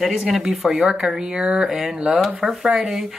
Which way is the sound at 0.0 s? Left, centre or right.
Centre.